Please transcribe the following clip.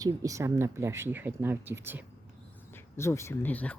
І сам на пляж їхати на автівці. Зовсім не захотів.